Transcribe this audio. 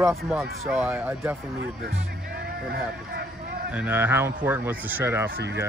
Rough month, so I definitely needed this, and I'm happy. And how important was the shutout for you guys?